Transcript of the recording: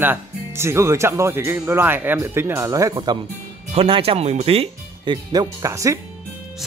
Là chỉ có gửi chậm thôi thì cái đôi loa em sẽ tính là nó hết khoảng tầm hơn 200 một tí. Thì nếu cả ship.